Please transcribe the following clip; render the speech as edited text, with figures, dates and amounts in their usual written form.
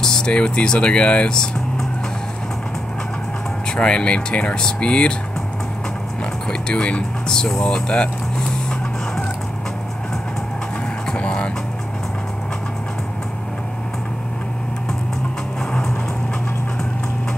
Stay with these other guys. Try and maintain our speed. Not quite doing so well at that. Come on.